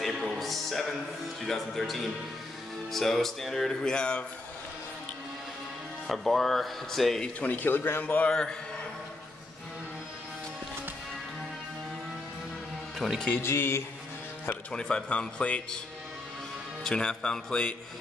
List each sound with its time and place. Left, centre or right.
0.0 s music: centre
1.4 s speech: centre
2.9 s music: centre
6.0 s speech: centre
7.3 s speech: left
8.0 s a man's voice: left
8.3 s music: centre
13.0 s speech: centre
13.4 s speech: left
14.7 s speech: centre
16.8 s music: centre